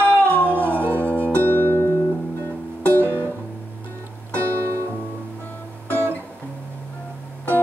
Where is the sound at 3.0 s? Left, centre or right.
Right.